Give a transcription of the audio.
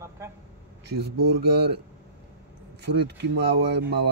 Cheeseburger, frytki małe, mała.